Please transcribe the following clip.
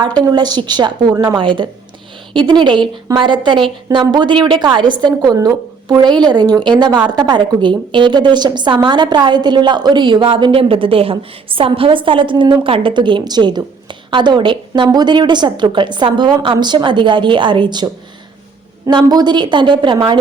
പാട്ടിനുള്ള ശിക്ഷ പൂർണ്ണമായത്. ഇതിനിടയിൽ മരത്തനെ നമ്പൂതിരിയുടെ കാര്യസ്ഥൻ കൊന്നു പുഴയിലെറിഞ്ഞു എന്ന വാർത്ത പരക്കുകയും ഏകദേശം സമാന പ്രായത്തിലുള്ള ഒരു യുവാവിന്റെ മൃതദേഹം സംഭവസ്ഥലത്തു നിന്നും കണ്ടെത്തുകയും ചെയ്തു. അതോടെ നമ്പൂതിരിയുടെ ശത്രുക്കൾ സംഭവം അംശം അധികാരിയെ അറിയിച്ചു. നമ്പൂതിരി തന്റെ പ്രമാണി.